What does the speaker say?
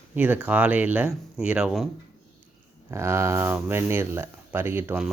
இதை காலையில் இரவும் வெந்நீரில் பருகிட்டு வந்தோம்.